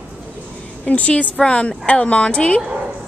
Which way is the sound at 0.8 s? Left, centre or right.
Left.